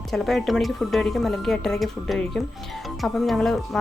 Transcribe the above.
ചിലപ്പോൾ 8 മണിക്ക് ഫുഡ് കഴിക്കും, അല്ലെങ്കിൽ 8:30-ക്ക് ഫുഡ് കഴിക്കും. അപ്പം ഞങ്ങൾ